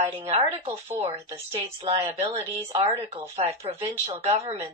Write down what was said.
Article 4 The state's liabilities. Article 5 Provincial government.